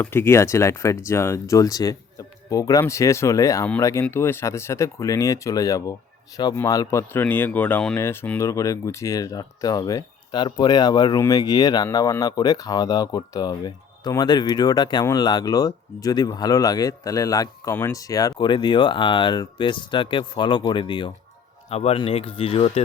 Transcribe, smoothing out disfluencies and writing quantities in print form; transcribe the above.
ঠিকই আছে, light fight জ্বলছে। প্রোগ্রাম শেষ হলে আমরা কিন্তু সাথে সাথে খুলে নিয়ে চলে যাব। সব মালপত্র নিয়ে গোডাউনে সুন্দর করে গুছিয়ে রাখতে হবে। তারপরে আবার রুমে গিয়ে রান্না বান্না করে খাওয়া দাওয়া করতে হবে। তোমাদের ভিডিওটা কেমন লাগলো? যদি ভালো লাগে তাহলে like, comment, share করে দিও আর পেজটাকে ফলো করে দিও। আবার নেক্সট ভিডিওতে।